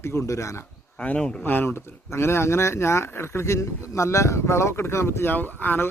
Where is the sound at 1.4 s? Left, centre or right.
Left.